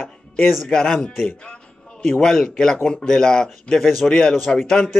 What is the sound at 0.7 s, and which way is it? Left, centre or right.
Speech, centre.